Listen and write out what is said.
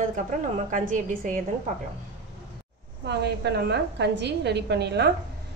அதுக்கப்புறம் நம்ம கஞ்சி எப்படி செய்யறதுன்னு பார்க்கலாம். வாங்க, இப்போ நம்ம கஞ்சி ரெடி பண்ணிடலாம்.